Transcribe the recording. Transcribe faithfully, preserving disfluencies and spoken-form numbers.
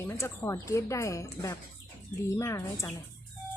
มันจะขอดเกล็ดได้แบบดีมากเลยจ้ะเนี่ย